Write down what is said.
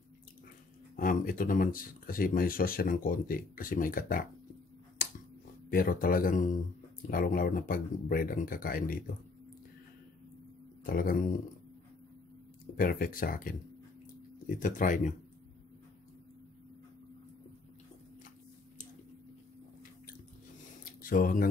Ito naman kasi may sauce siya ng konti kasi may gata. Pero talagang lalong-lalo na pag bread ang kakain dito. Talagang perfect sa akin. Ito try nyo. So hanggang